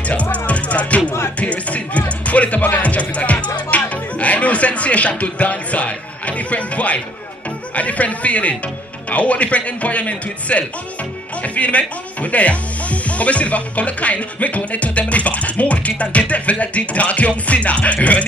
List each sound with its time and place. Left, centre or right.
0.0 s music: left
7.7 s speech: left